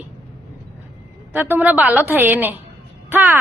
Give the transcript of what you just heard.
তা তোমরা ভালো থাই এনে।